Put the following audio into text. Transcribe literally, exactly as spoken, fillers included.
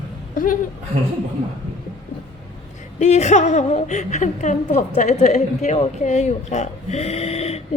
อารมณ์ประมาณนี้ ดีค่ะเป็นการปลอบใจตัวเองที่โอเคอยู่ค่ะ